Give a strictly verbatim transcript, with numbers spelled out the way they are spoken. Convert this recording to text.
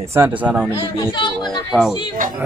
Asante sana, ni ndugu yetu eh, Paul.